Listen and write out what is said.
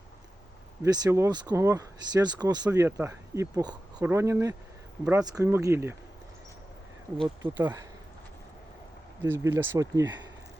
Веселовского сельского совета и похоронены в братской могиле. Вот тут десь біля сотні.